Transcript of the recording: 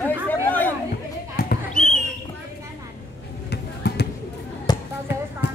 Siap poin.